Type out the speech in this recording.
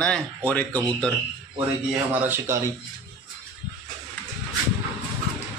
है और एक कबूतर और एक ये हमारा शिकारी।